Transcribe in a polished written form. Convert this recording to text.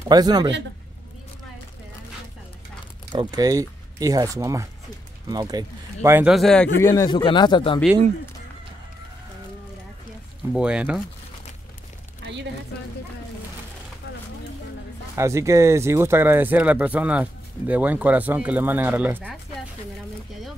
¿Cuál es su nombre? Vilma Esperanza Salazar. Ok, hija de su mamá. Sí. Ok. Va, entonces aquí viene su canasta también. Bueno, gracias. Bueno. Así que si gusta agradecer a las personas de buen corazón que le manden a arreglar. Gracias, primeramente a Dios.